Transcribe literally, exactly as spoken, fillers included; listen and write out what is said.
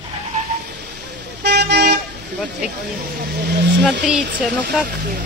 Вот такие. Смотрите, ну как.